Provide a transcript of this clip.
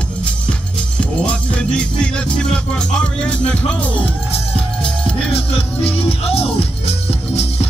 Washington, D.C., let's give it up for Ariette Nicole. Here's the CEO.